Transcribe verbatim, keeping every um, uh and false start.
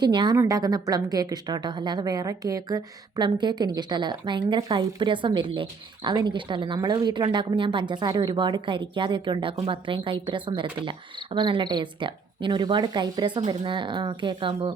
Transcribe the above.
ഞാനുണ്ടാക്കുന്ന plum cake ഇഷ്ടം കേട്ടോ. അല്ലാതെ വേറെ cake, plum cake എനിക്കിഷ്ടമല്ല. ഭയങ്കര കയ്പ്പ് രസം വരില്ലേ, അതെനിക്കിഷ്ടമല്ല. നമ്മൾ വീട്ടിലുണ്ടാക്കുമ്പോൾ ഞാൻ പഞ്ചസാര ഒരുപാട് കരിക്കാതെയൊക്കെ ഉണ്ടാക്കുമ്പോൾ അത്രയും കയ്പ്പ് രസം വരത്തില്ല. അപ്പോൾ നല്ല ടേസ്റ്റാണ്. ഇങ്ങനെ ഒരുപാട് കയ്പ്പ് രസം വരുന്ന കേക്കാകുമ്പോൾ.